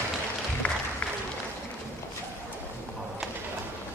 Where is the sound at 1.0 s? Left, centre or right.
Centre.